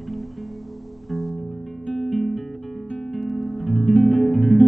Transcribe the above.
(no speech)